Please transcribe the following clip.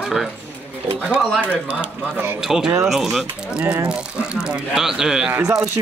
3. I got a light red Madol. Told you, an ultimate. Yeah. That, Is that the